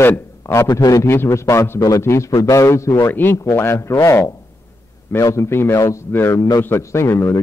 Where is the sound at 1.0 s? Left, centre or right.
Left.